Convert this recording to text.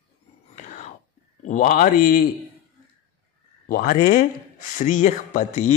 వారే శ్రీయఃపతి.